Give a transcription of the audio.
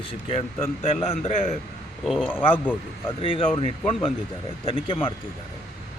ದೇಶಕ್ಕೆ ಅಂತಂತೆಲ್ಲ ಅಂದರೆ ಆಗ್ಬೋದು. ಆದರೆ ಈಗ ಅವ್ರನ್ನ ಇಟ್ಕೊಂಡು ಬಂದಿದ್ದಾರೆ, ತನಿಖೆ ಮಾಡ್ತಿದ್ದಾರೆ.